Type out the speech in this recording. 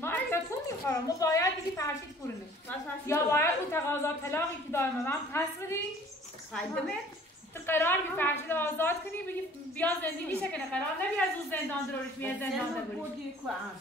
ما تکون می‌خورم. ما باید بگی فرشید پورنه. یا باید اون تقاضا طلاقی که دائما من پس بدی. تو قرار بی فرشید آزاد کنی، بگی بیا زندگی شکنه. قرار نبی از اون زندان درورش میه زندان بری.